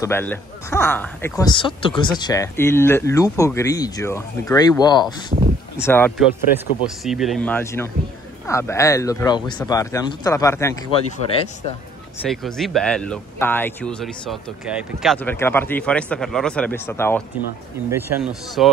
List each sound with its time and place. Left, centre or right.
0.0 s speech: centre
5.3 s speech: right
5.8 s speech: centre
12.3 s speech: centre
17.8 s speech: centre